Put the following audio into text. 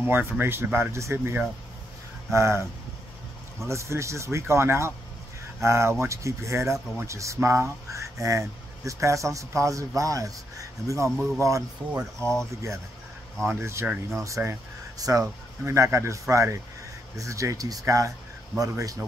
More information about it, just hit me up. Well, let's finish this week on out. I want you to keep your head up. I want you to smile and just pass on some positive vibes. And we're going to move on forward all together on this journey. You know what I'm saying? So let me knock out this Friday. This is JT Sky, Motivational.